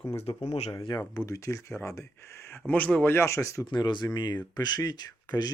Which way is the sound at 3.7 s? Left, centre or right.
Left.